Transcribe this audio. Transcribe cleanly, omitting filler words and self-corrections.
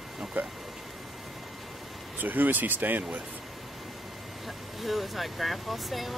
Okay. So who is he staying with? Who is my grandpa staying